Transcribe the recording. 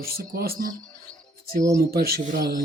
Все класно. В цілому перші враження.